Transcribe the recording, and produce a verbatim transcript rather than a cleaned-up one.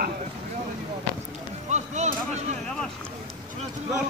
Yavaş yavaş.